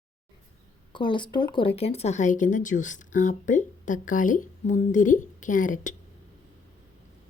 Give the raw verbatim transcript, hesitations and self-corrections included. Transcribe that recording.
Cholesterol കുറയ്ക്കാൻ സഹായിക്കുന്ന juice? Apple, തക്കാളി, മുന്തിരി, ക്യാരറ്റ്.